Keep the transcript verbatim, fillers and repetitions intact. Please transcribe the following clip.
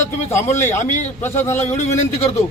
तुम्ही थांबवलं नाही. आम्ही प्रशासनाला एवढी विनंती करतो.